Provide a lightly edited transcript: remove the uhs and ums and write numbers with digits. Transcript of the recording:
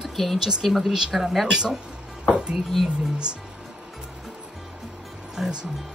Quente, as queimaduras de caramelo são terríveis. Olha só.